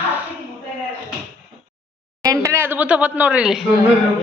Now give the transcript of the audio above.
ಎಂಟನೇ ಅದ್ಭುತ ಬತ್ ನೋಡ್ರಿ ಇಲ್ಲಿ.